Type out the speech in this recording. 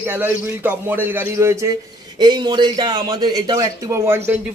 Alloy wheel, top model গাড়ি রয়েছে। এই মডেলটা আমাদের, এটাও অ্যাক্টিভা 120।